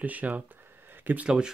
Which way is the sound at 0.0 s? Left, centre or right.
Centre.